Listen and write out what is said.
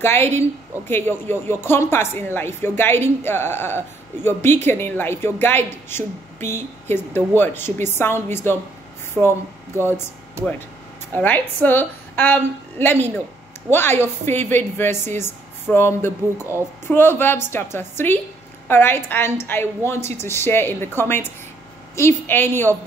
Guiding, okay, your compass in life, your guiding, your beacon in life, your guide should be the word, should be sound wisdom from God's word. All right, so let me know, what are your favorite verses from the book of Proverbs chapter 3? All right, and I want you to share in the comments if any of